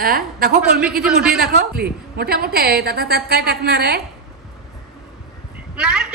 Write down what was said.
हा? दाखव कोलमी किती मोठी आहे, दाखव. मोठ्या मोठ्या आहेत. आता त्यात काय टाकणार आहे? नाही.